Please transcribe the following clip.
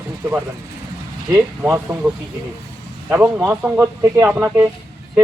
বুঝতে পারবেন যে মহাসংঘ কী জিনিস এবং মহাসংঘ থেকে আপনাকে সে।